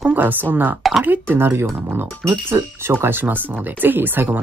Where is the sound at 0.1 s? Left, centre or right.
Right.